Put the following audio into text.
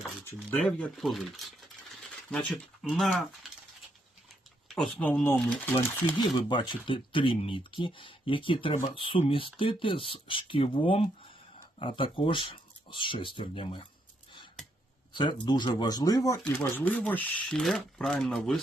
Кажучи, 9 позицій. Значить, на основному ланцюгі ви бачите три мітки, які треба сумістити з шківом, а також з шестернями. Це дуже важливо, і важливо ще правильно.